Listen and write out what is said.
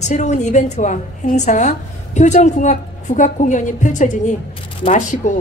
새로운 이벤트와 행사, 표정 국악 공연이 펼쳐지니 마시고.